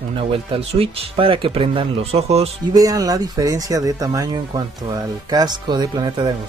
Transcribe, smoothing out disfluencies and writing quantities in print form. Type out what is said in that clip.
Una vuelta al switch para que prendan los ojos y vean la diferencia de tamaño en cuanto al casco de Planeta de.